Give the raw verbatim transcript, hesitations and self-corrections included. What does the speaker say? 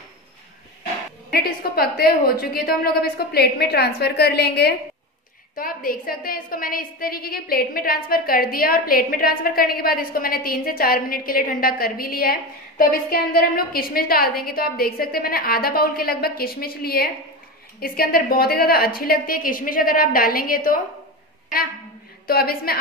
Minute इसको पकते हुए हो चुकी है, तो हम लोग अब इसको प्लेट में ट्रांसफ़र कर लेंगे। तो आप देख सकते हैं इसको मैंने इस तरीके के प्लेट में ट्रांसफ़र कर दिया और प्लेट में ट्रांसफ़र करने के बाद इसको मैंने तीन से चार मिनट के लिए ठंडा कर भी लिया है। तो अब इसके अंदर हम लोग किशमिश डाल देंगे। तो आप देख सकते हैं मैंने आधा बाउल के लगभग किशमिश ली है। इसके अंदर बहुत ही ज़्यादा अच्छी लगती है किशमिश अगर आप डालेंगे तो, है ना। तो अब इसमें।